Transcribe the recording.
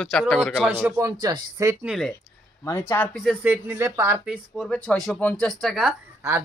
চারটা করে colour 650 set নিলে, মানে 4 পিসের সেট নিলে পার পিস পড়বে 650 টাকা। আর।